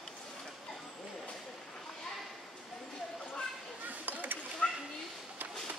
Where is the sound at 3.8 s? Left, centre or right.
Right.